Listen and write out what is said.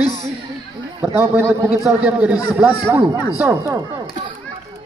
Bertambah poin untuk Bukit Salvia menjadi 11-10. Serve.